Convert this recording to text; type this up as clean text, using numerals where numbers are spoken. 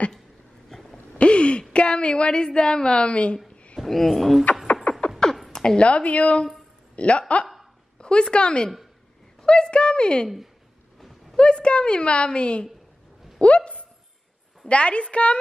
Cami, what is that, mommy? I love you. Oh, who's coming? Who's coming? Who's coming, mommy? Whoops. Daddy's coming.